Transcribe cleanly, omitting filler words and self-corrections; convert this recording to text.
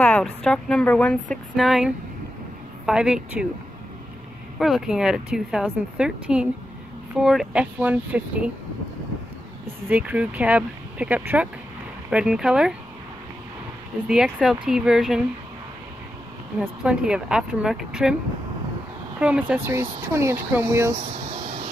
Cloud, stock number 169582. We're looking at a 2013 Ford F-150. This is a crew cab pickup truck, red in color. It is the XLT version and has plenty of aftermarket trim, chrome accessories, 20-inch chrome wheels.